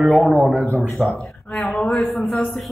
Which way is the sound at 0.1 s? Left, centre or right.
Centre.